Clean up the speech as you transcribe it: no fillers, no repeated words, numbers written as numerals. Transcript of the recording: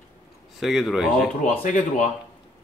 세게 들어와야지. 들어와. 세게 들어와.